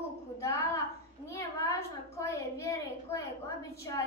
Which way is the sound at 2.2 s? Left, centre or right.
Centre.